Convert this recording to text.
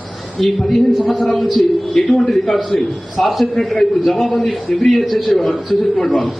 ఈ 15 సంవత్సరాల నుంచి ఎటువంటి రికార్డ్స్ లేవు. సార్ చెప్పినట్టుగా ఇప్పుడు జమాబందీ ఎవ్రీ ఇయర్ చేసేటువంటి వాళ్ళు.